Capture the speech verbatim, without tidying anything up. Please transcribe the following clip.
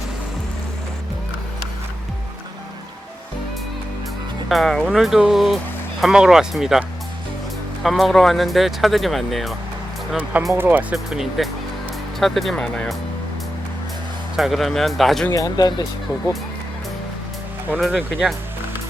자, 오늘도 밥 먹으러 왔습니다. 밥 먹으러 왔는데 차들이 많네요. 저는 밥 먹으러 왔을 뿐인데 차들이 많아요. 자, 그러면 나중에 한 대 한 대씩 보고 오늘은 그냥.